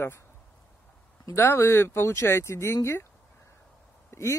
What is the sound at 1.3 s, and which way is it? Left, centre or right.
Speech, left.